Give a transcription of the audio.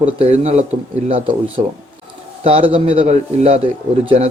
പുറത്തെഴുന്നള്ളത്തും ഇല്ലാത്ത ഉത്സവം. താരതമ്യതകൾ ഇല്ലാതെ ഒരു.